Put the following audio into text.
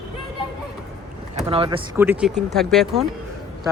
এখন আমাদের security checking থাকবে এখন।